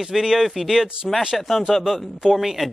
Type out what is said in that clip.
Video. If you did, smash that thumbs up button for me and